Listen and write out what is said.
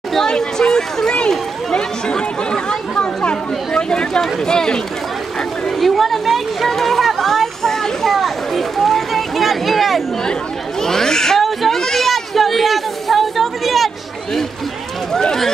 1, 2, 3. Make sure they get eye contact before they jump in. You want to make sure they have eye contact before they get in. Toes over the edge, go Gavin. Toes over the edge.